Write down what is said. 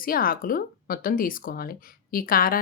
ఆకులు మొత్తం తీసుకోవాలి. ఈ కారాన్ని.